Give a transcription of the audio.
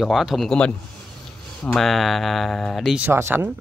Vỏ thùng của mình mà đi so sánh.